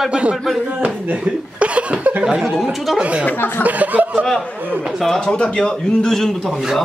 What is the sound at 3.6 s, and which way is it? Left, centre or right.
Speech, right.